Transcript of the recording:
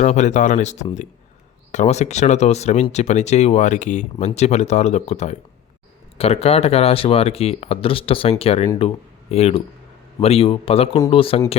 ఫలితాలను ఇస్తుంది. క్రమశిక్షణతో శ్రమించి పనిచేయు వారికి మంచి ఫలితాలు దక్కుతాయి. కర్కాటక రాశి వారికి అదృష్ట సంఖ్య 2, 7 మరియు 11 సంఖ్య.